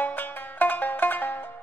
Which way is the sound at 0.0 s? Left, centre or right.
Left.